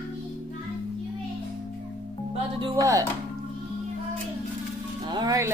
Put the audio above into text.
About to do what? All right.